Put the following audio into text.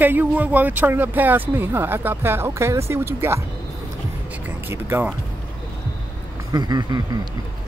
You were turning up past me, huh? After I passed, okay, let's see what you got. She couldn't keep it going.